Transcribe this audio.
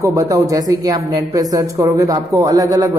बताऊं, जैसे कि आप नेट पे सर्च करोगे तो आपको अलग अलग।